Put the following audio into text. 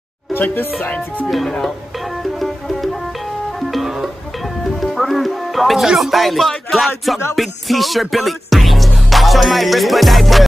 Check this science experiment out. Bitch, I'm stylish. Black talk, big t-shirt, Billie Eilish. Watch on my wrist, but I won't.